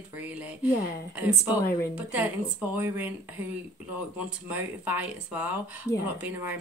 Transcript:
Really. Yeah, inspiring. But then inspiring who like want to motivate as well. Yeah. I like being around.